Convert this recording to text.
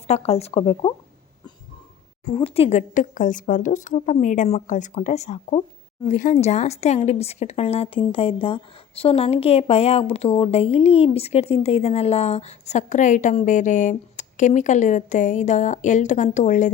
ಕಲಿಸ್ಕೋಬೇಕು. ಪೂರ್ತಿ ಗಟ್ಟಿಗೆ ಕಲಿಸ್ಬಾರ್ದು, ಸ್ವಲ್ಪ ಮೀಡಿಯಮಾಗಿ ಕಲಿಸ್ಕೊಂಡ್ರೆ ಸಾಕು. ವಿಹಾನ್ ಜಾಸ್ತಿ ಅಂಗಡಿ ಬಿಸ್ಕೆಟ್ಗಳನ್ನ ತಿಂತಾಯಿದ್ದ. ಸೊ ನನಗೆ ಭಯ ಆಗ್ಬಿಡ್ತು, ಡೈಲಿ ಬಿಸ್ಕೆಟ್ ತಿಂತ ಇದ್ದಾನಲ್ಲ, ಸಕ್ಕರೆ ಐಟಮ್ ಬೇರೆ, ಕೆಮಿಕಲ್ ಇರುತ್ತೆ, ಇದು ಎಲ್ತ್ಗಂತೂ ಒಳ್ಳೇದು.